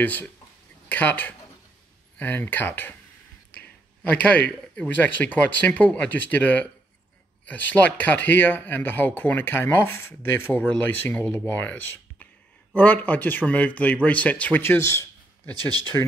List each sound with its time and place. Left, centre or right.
0.0 s a man's voice: left
14.6 s speech: left
15.5 s speech: right
15.8 s speech: left